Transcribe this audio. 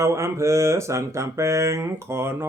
อำเภอสันก๋ำแปง ขอน้